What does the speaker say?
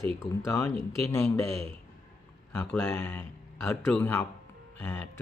Thì cũng có những cái nan đề, hoặc là ở trường học.